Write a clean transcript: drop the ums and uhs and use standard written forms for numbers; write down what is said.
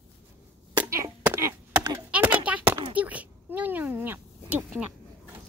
Oh my God. Duke. No, no, no. Duke, no.